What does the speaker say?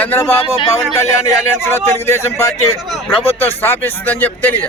Chandrababu Pawan Kalyan alliance లో Telugu Desam party ప్రభుత్వం స్థాపిస్తుందని చెప్పి తెలియజేస్తారు.